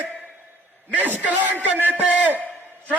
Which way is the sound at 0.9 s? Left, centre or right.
Right.